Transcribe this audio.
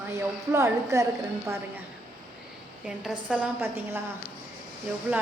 நான் எவ்வளோ அழுக்காக இருக்கிறேன்னு பாருங்கள். என் ட்ரெஸ்ஸெல்லாம் பார்த்தீங்களா எவ்வளோ.